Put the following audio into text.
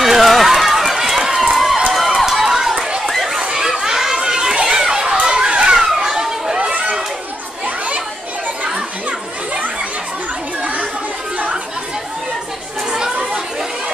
Ja.